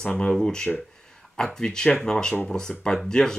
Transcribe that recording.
Самое лучшее. Отвечать на ваши вопросы, поддерживать.